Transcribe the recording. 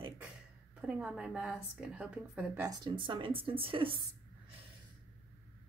Like putting on my mask and hoping for the best in some instances.